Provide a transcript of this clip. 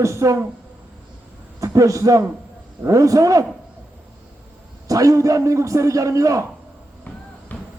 시장 특별시장 오세훈은 자유대한민국 세력이 아닙니다.